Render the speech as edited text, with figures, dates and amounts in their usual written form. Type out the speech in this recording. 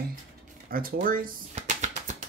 A Taurus?